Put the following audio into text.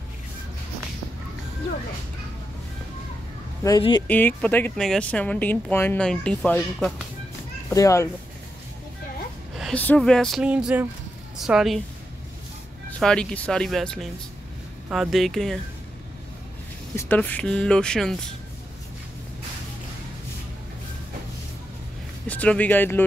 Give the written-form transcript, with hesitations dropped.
Guys ये एक पता है कितने का? 17.95 का रियाल में। इसमें वैसलीन्स हैं सारी, सारी की सारी वैसलीन्स आप देख रहे हैं। इस तरफ लोशंस, इस तरफ भी गाइस।